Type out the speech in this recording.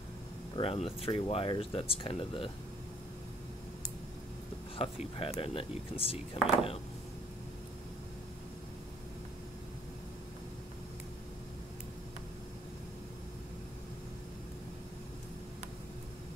Around the three wires, that's kind of the puffy pattern that you can see coming out.